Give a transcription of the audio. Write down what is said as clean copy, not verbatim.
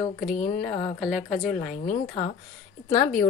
Green colour का जो lining था इतना ब्यूटीफुल।